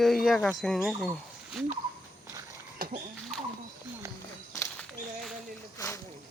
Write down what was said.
ইয়া গাছ নাকি? এটা নিলে তো হবে।